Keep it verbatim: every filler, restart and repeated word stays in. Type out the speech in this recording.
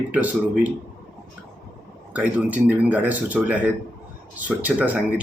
Lift सुरू होईल. काही दोन तीन नवीन गाड्या सुचवल्या आहेत. स्वच्छता सांगितली.